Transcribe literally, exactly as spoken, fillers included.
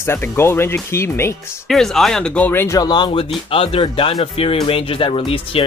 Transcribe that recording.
That the Gold Ranger key makes. Here is Aiyon the Gold Ranger along with the other Dino Fury Rangers that released here.